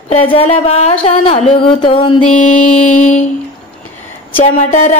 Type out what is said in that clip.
ప్రజల భాష నలుగుతోంది. చెమట.